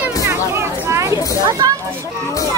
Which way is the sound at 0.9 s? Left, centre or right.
Right.